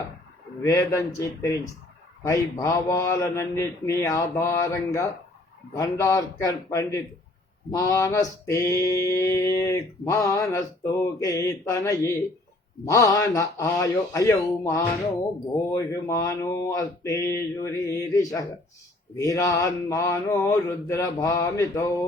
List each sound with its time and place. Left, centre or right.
0.6 s mantra: centre